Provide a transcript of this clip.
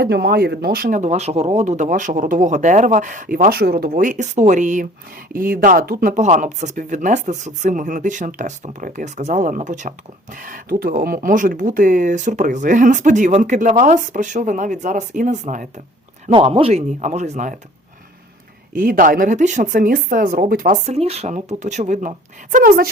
Має відношення до вашого роду, до вашого родового дерева і вашої родової історії. І да, тут непогано б це співвіднести з цим генетичним тестом, про який я сказала на початку. Тут можуть бути сюрпризи, несподіванки для вас, про що ви навіть зараз і не знаєте. Ну, а може і ні, а може і знаєте. І да, енергетично це місце зробить вас сильніше, ну тут очевидно. Це не означає,